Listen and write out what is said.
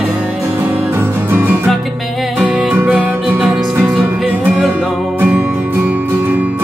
Rocket Man burning out his fuse up here alone.